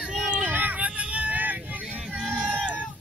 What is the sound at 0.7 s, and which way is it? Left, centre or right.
Vehicle, right.